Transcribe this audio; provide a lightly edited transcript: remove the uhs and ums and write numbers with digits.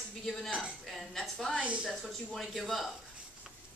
To be given up, and that's fine if that's what you want to give up.